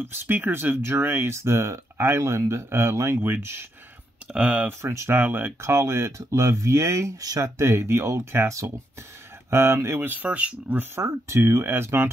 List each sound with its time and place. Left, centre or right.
0.0 s speech: right
4.3 s speech: centre
4.8 s speech: right
11.0 s speech: right